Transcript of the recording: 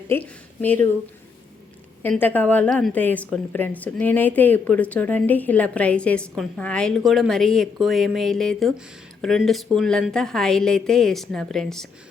మీరు ఎంత కావాలో అంత వేసుకోండి ఫ్రెండ్స్. నేనైతే ఇప్పుడు చూడండి ఇలా ఫ్రై చేసుకుంటున్నాను. ఆయిల్ కూడా మరీ ఎక్కువ ఏమీ వేయలేదు, 2 స్పూన్లంతా ఆయిల్ అయితే వేసిన ఫ్రెండ్స్.